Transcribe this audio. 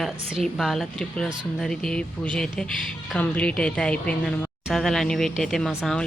శ్రీ బాల త్రిపుర సుందరి దేవి పూజ అయితే కంప్లీట్ అయితే అయిపోయిందనమాట. ప్రసాదాలు అన్ని పెట్టి అయితే మా సాములు.